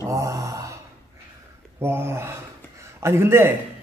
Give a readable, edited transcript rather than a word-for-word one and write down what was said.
아, 와. 아니 근데.